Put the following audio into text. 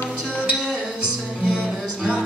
To this, and yeah, there's nothing.